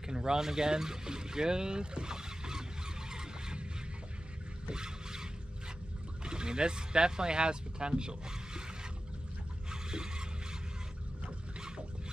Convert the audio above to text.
Can run again. Good. I mean, this definitely has potential.